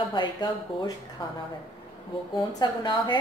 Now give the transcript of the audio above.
भाई का गोश्त खाना है। वो कौन सा गुनाह है?